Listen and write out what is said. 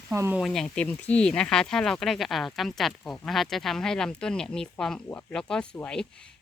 ฮอร์โมนอย่างเต็มที่นะคะ ถ้าเราก็ได้กำจัดออกนะคะ จะทำให้ลำต้นเนี่ยมีความอวบแล้วก็สวย